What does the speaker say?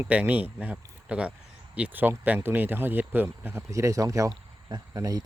แปลงนี้นะครับ แล้วก็อีก2แปลงตรงนี้ที่เราจะเฮ็ดเพิ่มนะครับก็สิได้2แถวนะแล้วใน